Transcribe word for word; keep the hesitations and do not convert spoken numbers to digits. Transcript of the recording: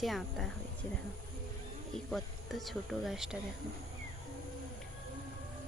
আতা হয়েছে দেখো, এই কত ছোট গাছটা দেখো।